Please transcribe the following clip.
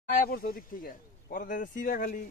আয়া পড়ছে ওদিক থেকে, পরে দেখে সিবা খালি।